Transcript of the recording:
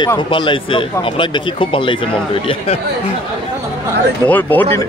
খুব ভাল লাগিছে আপোনাক দেখি, খুব ভাল লাগিছে মনটো এতিয়া। বহুত বহুত দিন।